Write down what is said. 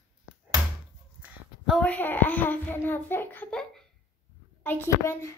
Over here I have another cupboard. I keep in.